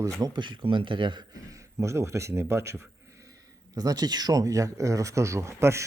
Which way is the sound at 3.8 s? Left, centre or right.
Right.